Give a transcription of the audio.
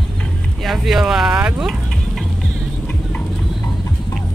E a Via Lago.